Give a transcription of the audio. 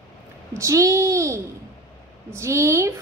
G. G.